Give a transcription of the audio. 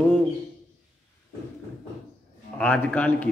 आजकल की।